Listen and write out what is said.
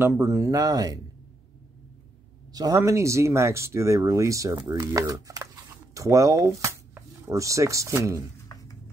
Number 9. So how many ZMAX do they release every year? 12 or 16?